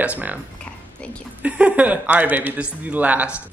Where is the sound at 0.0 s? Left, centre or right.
Right.